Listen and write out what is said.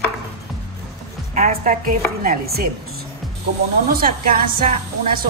Hasta que finalicemos. Como no nos alcanza una sola